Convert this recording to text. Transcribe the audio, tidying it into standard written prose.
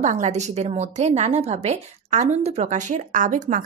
বাংলাদেশিদের মধ্যে নানাভাবে আনন্দ প্রকাশের আবেগ মাখা।